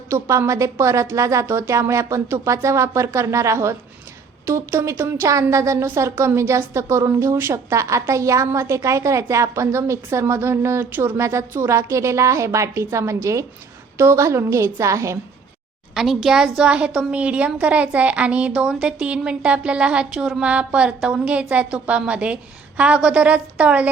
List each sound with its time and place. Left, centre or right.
0.1 s a woman's voice: right
11.2 s a woman's voice: right
16.0 s a woman's voice: centre